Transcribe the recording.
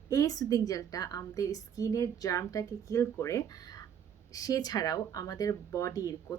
এই সুদিং জেলটা আমাদের স্কিনের জার্মটাকে কিল করে, সে ছাড়াও আমাদের বডির।